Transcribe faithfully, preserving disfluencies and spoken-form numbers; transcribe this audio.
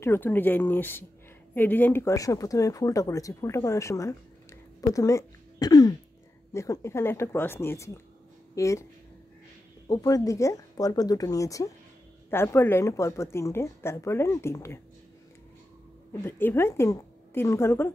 নতুন ডিজাইন নিয়ে এসেছি। এই ডিজাইনটি করার সময় প্রথমে ফুলটা করেছি। ফুলটা করার সময় প্রথমে দেখুন এখানে একটা ক্রস নিয়েছি, এর উপরের দিকে পরপর দুটো নিয়েছি, তারপর লাইনে পরপর তিনটে, তারপর লাইনে তিনটে, এবার এইভাবে তিন তিন ঘর করে।